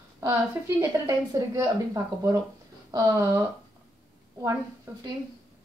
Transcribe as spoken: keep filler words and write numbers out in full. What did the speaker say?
Fifteen எத்தனை times இருக்குது அப்படின்னு பார்க்க போகிறோம். One fifteen.